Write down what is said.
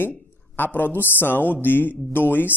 A produção de 2